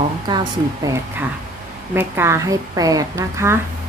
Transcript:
2948 ค่ะ แม่กาให้ 8 นะคะ